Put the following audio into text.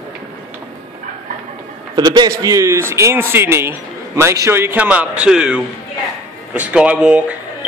For the best views in Sydney, make sure you come up to the Skywalk.